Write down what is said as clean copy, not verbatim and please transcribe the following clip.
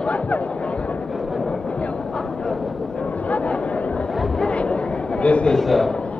This is